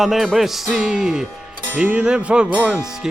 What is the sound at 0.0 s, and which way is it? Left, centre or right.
Music, centre.